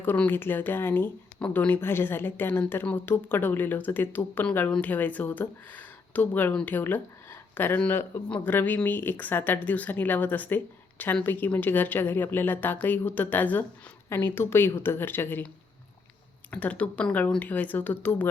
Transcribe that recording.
करून घेतल्या होत्या आणि मग दोन्ही भाज्या झाल्या. त्यानंतर मग तूप कडवलेलं होतं, ते तूप पण गाळून ठेवायचं होतं. तूप गाळून ठेवलं, कारण मग रवी मी एक 7-8 दिवसांनी लावत असते छानपैकी, म्हणजे घरच्या घरी आपल्याला ताकही होतं ताजं आणि तूपही होतं घरच्या घरी. तर तूप पण गाळून ठेवायचं होतं. तूप.